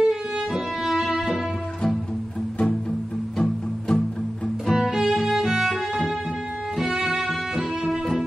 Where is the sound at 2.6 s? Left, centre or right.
Centre.